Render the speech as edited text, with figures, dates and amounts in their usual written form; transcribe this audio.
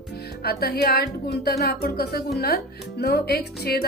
आता हे 8 गुणताना आपण कसं गुणणार? 9 x छेद.